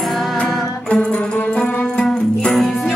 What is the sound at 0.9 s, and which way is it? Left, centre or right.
Music, left.